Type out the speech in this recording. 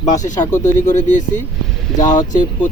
বাঁশের সাঁকো তৈরি করে দিয়েছি, যা হচ্ছে।